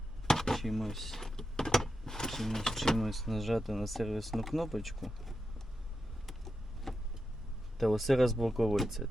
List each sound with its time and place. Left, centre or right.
0.3 s dishes: centre
0.5 s power windows: centre
2.9 s speech: centre
6.2 s vehicle: centre
7.8 s speech: centre